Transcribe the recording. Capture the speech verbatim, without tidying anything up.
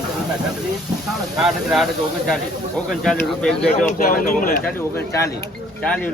છત્રીસ, આડત્રીસ, આડત્રીસ, ઓગણચાલીસ, ઓગણચાલીસ રૂપિયા, એક, બે, બે, ઓગણચાલીસ, ઓગણચાલીસ, ચાલીસ.